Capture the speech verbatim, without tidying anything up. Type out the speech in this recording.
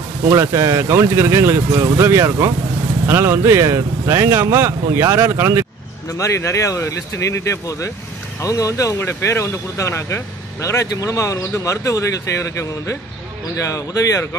உங்களை ச- கவனிச்சுக்கிறதுக்கு எங்களுக்கு உதவியாக இருக்கும். அதனால் வந்து தயங்காமல் உங்க யார் யார் கலந்து இந்த மாதிரி நிறையா ஒரு லிஸ்ட்டு நீண்டுகிட்டே போகுது. அவங்க வந்து அவங்களுடைய பேரை வந்து கொடுத்தாங்கனாக்க நகராட்சி மூலமாக அவங்க வந்து மருத்துவ உதவிகள் செய்வதற்கு அவங்க வந்து கொஞ்சம் உதவியாக இருக்கும்.